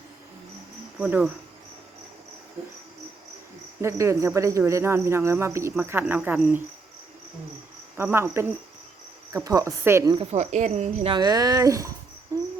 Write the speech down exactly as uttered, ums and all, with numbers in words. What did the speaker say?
พูดดู นึกเดือนก็ไม่ได้อยู่ได้นอนพี่น้องเอ้ยมาบีบมาขัดเอากันนี่ ป้าเมาเป็น กระเพาะเส้นกระเพาะเอ็นพี่น้องเอ้ย